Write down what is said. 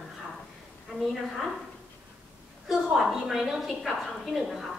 ค่ะ อันนี้นะคะ คือคอร์ด D minor พลิกกลับครั้งที่หนึ่งนะคะ